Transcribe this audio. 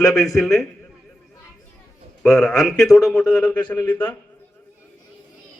कुठल्या पेन्सिलने? बरं, आणखी थोडं मोठं झाल्यावर कशाने लिहिता?